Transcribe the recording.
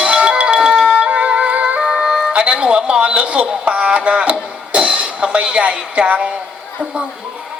อันนั้นหัวมอนหรือสุ่มปลาน่ะ ทำไมใหญ่จัง กระหม่อม